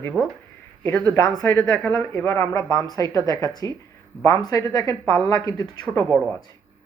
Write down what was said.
দিব। এটা তো ডান সাইডে দেখালাম, এবার আমরা বাম সাইডটা দেখাচ্ছি। বাম সাইডে দেখেন পাল্লা কিন্তু একটু ছোট বড় আছে।